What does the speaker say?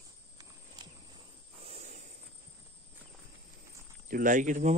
You like it, Mama?